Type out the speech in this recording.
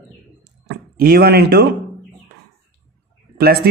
E1 into plus.